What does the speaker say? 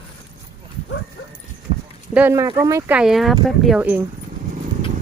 เดินมาก็ไม่ไกลนะคะแป๊บเดียวเอง